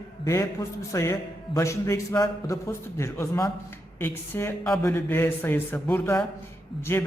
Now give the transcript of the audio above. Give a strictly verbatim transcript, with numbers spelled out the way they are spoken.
B pozitif sayı, başında eksi var, o da pozitiftir. O zaman eksi A bölü B sayısı burada. C.